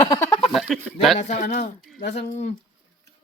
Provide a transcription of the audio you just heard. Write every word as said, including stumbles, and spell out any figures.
Hindi, lasang ano, lasang.